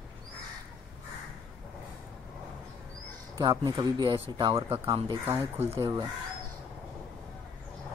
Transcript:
क्या आपने कभी भी ऐसे टावर का काम देखा है खुलते हुए?